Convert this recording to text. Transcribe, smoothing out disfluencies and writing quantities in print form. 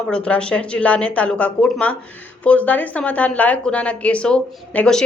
વડોદરા શહેર, જિલ્લા અને તાલુકા કોર્ટમાં ફોજદારી સમાધાન લાયક ગુનાના કેસો.